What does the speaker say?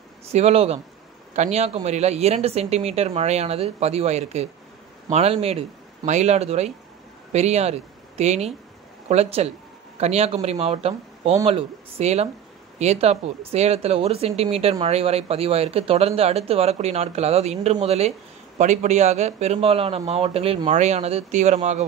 சிவலோகம் கன்னியாகுமரியில் 2 சென்டிமீட்டர் மழையானது பதிவாயிருக்கு. மணல்மேடு மயிலாடுதுறை, பெரியாறு தேனி, குளச்சல் கன்னியாகுமரி மாவட்டம், ஓமலூர் சேலம், ஏத்தாப்பூர் சேலத்தில் 1 சென்டிமீட்டர் மழை வரை பதிவாயிருக்கு. தொடர்ந்து அடுத்து வரக்கூடிய நாட்கள், அதாவது இன்று முதலே படிப்படியாக பெரும்பாலான மாவட்டங்களில் மழையானது தீவிரமாக.